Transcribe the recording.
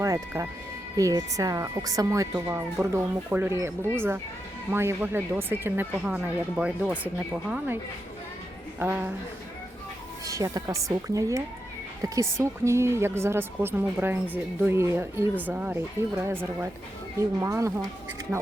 І ця оксамитова в бордовому кольорі блуза має вигляд досить непоганий, якби досить непоганий. Ще така сукня є. Такі сукні, як зараз в кожному бренді, і в Зарі, і в Резервет, і в Манго. На